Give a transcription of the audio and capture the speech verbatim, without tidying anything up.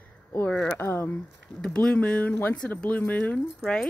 Or um, the blue moon, once in a blue moon, right?